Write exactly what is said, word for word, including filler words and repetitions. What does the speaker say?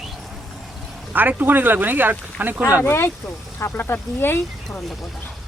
আর একটুখানি লাগবে নাকি? আর খানিকক্ষণ লাগবে? আর এই তো শাপলাটা দিয়েই ফোড়ন দেবো।